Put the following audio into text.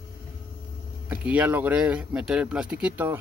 Aquí ya logré meter el plastiquito.